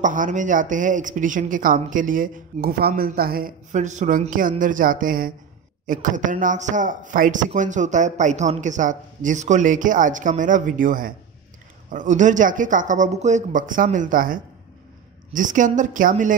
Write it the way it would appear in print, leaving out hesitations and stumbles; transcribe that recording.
पहाड़ में जाते हैं एक्सपीडिशन के काम के लिए, गुफा मिलता है, फिर सुरंग के अंदर जाते हैं। एक खतरनाक सा फाइट सीक्वेंस होता है पाइथन के साथ, जिसको लेके आज का मेरा वीडियो है। और उधर जाके काका बाबू को एक बक्सा मिलता है, जिसके अंदर क्या मिलेगा।